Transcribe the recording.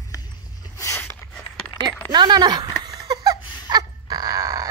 Here. No, no, no.